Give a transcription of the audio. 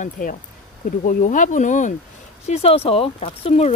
돼요. 그리고 요 화분은 씻어서 락스물로.